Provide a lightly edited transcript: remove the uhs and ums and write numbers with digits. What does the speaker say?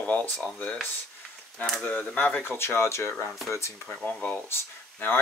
Volts on this. Now the Mavic will charge at around 13.1 volts. Now